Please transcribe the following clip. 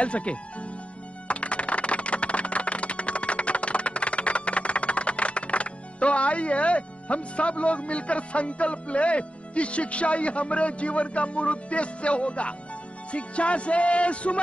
सके। तो आइए हम सब लोग मिलकर संकल्प ले कि शिक्षा ही हमारे जीवन का मूल उद्देश्य होगा। शिक्षा से।